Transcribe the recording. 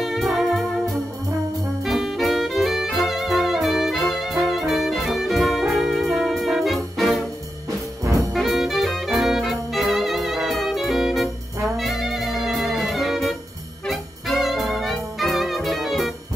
(no speech)